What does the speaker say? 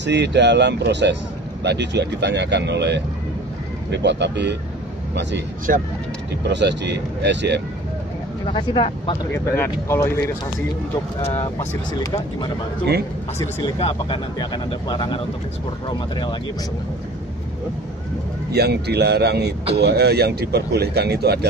Masih dalam proses. Tadi juga ditanyakan oleh Freeport, tapi masih siap diproses di SDM. Terima kasih, Pak. Pak, terkait dengan kalau hilirisasi untuk pasir silika gimana, Pak? Itu pasir silika apakah nanti akan ada pelarangan untuk ekspor raw material lagi, Pak? Yang dilarang itu, yang diperbolehkan itu adalah